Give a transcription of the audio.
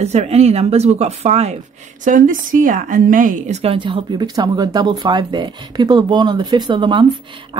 Is there any numbers? We've got 5. So in this year, and May is going to help you big time. We've got double 5 there. People are born on the 5th of the month.